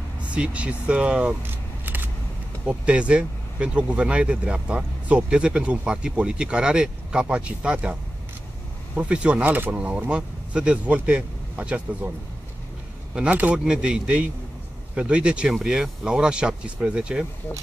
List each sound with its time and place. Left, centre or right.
0.3 s speech: centre
1.5 s a sound: right
2.6 s speech: centre
13.1 s speech: centre